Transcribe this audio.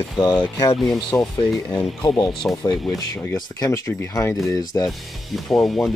With cadmium sulfate and cobalt sulfate, which I guess the chemistry behind it is that you pour 1 to